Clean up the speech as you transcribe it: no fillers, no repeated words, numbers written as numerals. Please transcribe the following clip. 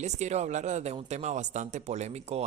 Les quiero hablar de un tema bastante polémico.